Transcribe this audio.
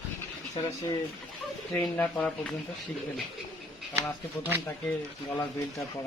এছাড়া সে ট্রেন না করা পর্যন্ত শিখবে না, কারণ আজকে প্রথম তাকে গলার বেল্টটা পরা।